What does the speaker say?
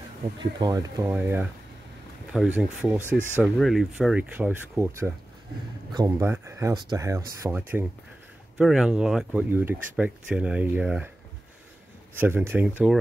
Occupied by opposing forces, so really very close quarter combat, house to house fighting, very unlike what you would expect in a 17th or